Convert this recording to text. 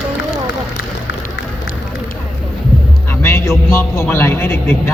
แม่ยกมอบพวงมาลัยให้เด็กๆได้